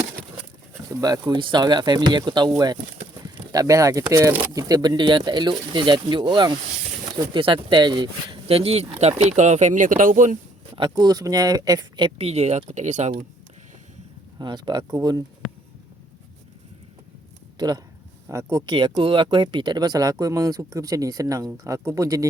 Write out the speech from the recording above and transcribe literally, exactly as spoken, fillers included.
Sebab aku risau kat family aku tahu kan. Tak best lah kita kita benda yang tak elok kita jangan tunjuk orang. So kita santai je. Janji, tapi kalau family aku tahu pun, aku sebenarnya F, happy je, aku tak kisah pun. Ha, sebab aku pun itulah. Aku okey, aku aku happy, tak ada masalah. Aku memang suka macam ni, senang. Aku pun jenis.